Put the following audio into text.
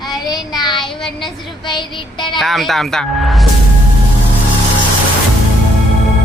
अरे नाही, 50 रुपये रिटर्न. थांब थांब थांब.